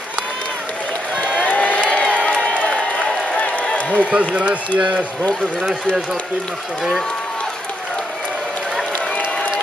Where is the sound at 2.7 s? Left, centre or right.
Centre.